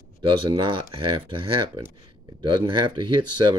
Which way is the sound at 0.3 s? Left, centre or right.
Right.